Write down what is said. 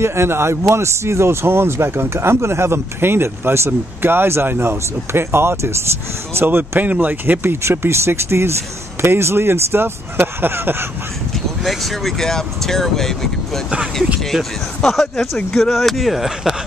And I want to see those horns back on. I'm going to have them painted by some guys I know, artists. So we paint them like hippie, trippy 60s, paisley and stuff. We'll make sure we can have tearaway. We can change it. Oh, that's a good idea.